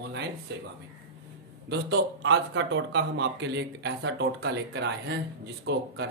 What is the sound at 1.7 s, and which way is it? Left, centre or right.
Speech, right.